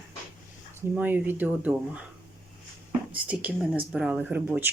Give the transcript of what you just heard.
Знімаю відео вдома. Стільки ми назбирали грибочків.